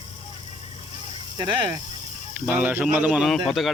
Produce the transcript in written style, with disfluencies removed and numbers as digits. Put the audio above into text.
বাংলাদেশর মাঝে মনে হয় পথে।